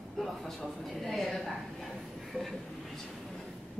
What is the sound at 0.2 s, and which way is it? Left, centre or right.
A woman's voice, centre.